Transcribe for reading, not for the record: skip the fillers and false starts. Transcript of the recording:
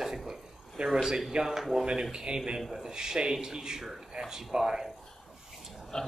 Specifically, there was a young woman who came in with a Shea t-shirt and she bought in.